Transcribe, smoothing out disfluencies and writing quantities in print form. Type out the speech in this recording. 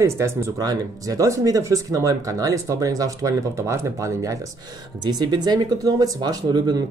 Jesteśmy z Ukrainy. Zjadosiem witam wszystkich na moim kanale, z tobą jak zawsze aktualny powtoważny pan Miatas. Dzisiaj będziemy kontynuować waszą ulubioną.